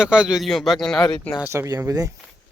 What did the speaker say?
ખાજુ રહ્યું, બાકીના આ રીતના હસાવ્યા બધા.